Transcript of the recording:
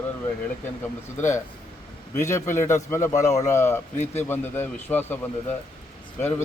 ಹೇಳಿಕೆಯನ್ನು ಗಮನಿಸಿದ್ರೆ BJP leaders ಮೇಲೆ ಭಾಳ ಒಳ್ಳೆ ಪ್ರೀತಿ ಬಂದಿದೆ, ವಿಶ್ವಾಸ ಬಂದಿದೆ. ಬೇರೆ.